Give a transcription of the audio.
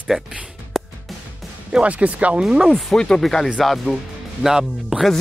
Step. Eu acho que esse carro não foi tropicalizado na Brasil.